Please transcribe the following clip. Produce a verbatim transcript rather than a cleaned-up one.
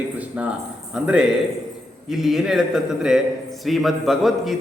ಕೃಷ್ಣ. ಅಂದರೆ ಇಲ್ಲಿ ಏನು ಹೇಳುತ್ತಂತಂದರೆ, ಶ್ರೀಮದ್ ಭಗವದ್ಗೀತೆ.